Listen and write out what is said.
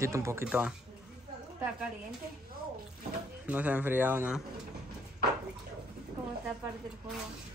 Un poquito. Está caliente. No se ha enfriado nada. Como está parte del fuego.